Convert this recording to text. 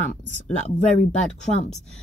Cramps, like very bad cramps.